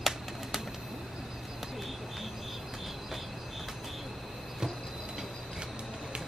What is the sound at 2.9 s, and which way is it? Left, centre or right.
Train, centre.